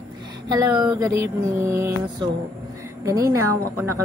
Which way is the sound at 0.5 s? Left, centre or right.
Centre.